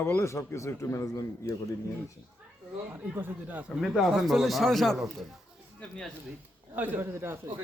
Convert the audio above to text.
বলে সবকিছু একটু ম্যানেজমেন্ট ইয়ে করে নিয়ে নিচ্ছেন। আর এই পাশে যেটা আছে, এমনিতে আছেন ভালো না? 47.5। আপনি ভালো আছেন? এই পাশে যেটা আছে।